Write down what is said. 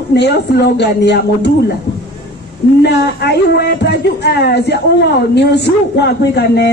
Nĩyo slogan ya Mutula. Na aiweta yu aasya ũwaoni ũsu wa kwĩka nesa.